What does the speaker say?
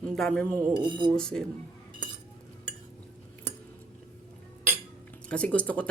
Ang dami mong uubusin. Kasi gusto ko.